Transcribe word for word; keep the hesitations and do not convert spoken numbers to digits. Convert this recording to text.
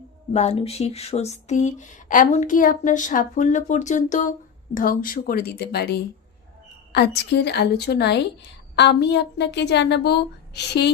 মানসিক স্বস্তি, এমনকি আপনার সাফল্য পর্যন্ত ধ্বংস করে দিতে পারে। আজকের আলোচনায় আমি আপনাকে জানাবো সেই।